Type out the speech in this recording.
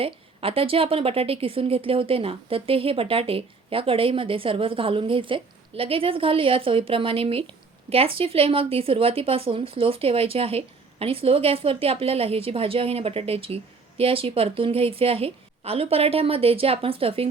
आता जे आपण बटाटे किसून घेतले होते ना, तर ते हे बटाटे या कढईमध्ये सर्वच घालून घ्यायचे. लगेचच घालूया चवीप्रमाणे मीठ. गॅसची फ्लेम अगदी सुरुवातीपासून स्लोच ठेवायची आहे आणि स्लो गॅसवरती आपल्याला ही जी भाजी आहे ना बटाट्याची, ती अशी परतून घ्यायची आहे. आलू पराठ्यामध्ये जे आपण स्टफिंग